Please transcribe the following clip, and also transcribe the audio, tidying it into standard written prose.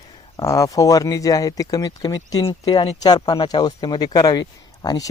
फवारणी जी आहे ती कमीत कमी 3 ते आणि 4 पानाच्या अवस्थेमध्ये करावी आणि.